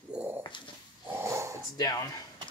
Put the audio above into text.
It's down.